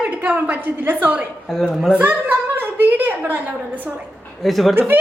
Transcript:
എടുക്കാൻ പറ്റത്തില്ല, സോറി. അല്ല, നമ്മളത് സർ, നമ്മൾ വീഡിയോ ഇവിടെ അല്ല, ഇവിടെ അല്ല, സോറി. ഇവിടുത്തെ.